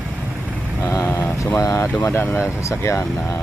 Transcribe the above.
Dumadaan na sasakyan.